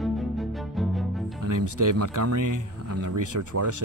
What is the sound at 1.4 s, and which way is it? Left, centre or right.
Speech, right.